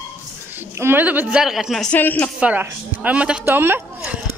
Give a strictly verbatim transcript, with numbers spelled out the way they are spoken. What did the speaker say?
ام رضا بتزرغت عشان إحنا في فرح، اما تحت أمك.